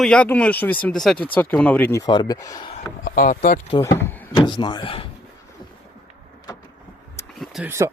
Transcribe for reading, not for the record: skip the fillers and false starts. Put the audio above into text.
Я думаю, що 80% вона в рідній фарбі. А так то не знаю. Та й все.